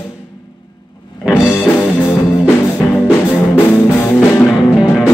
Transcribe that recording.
(no speech)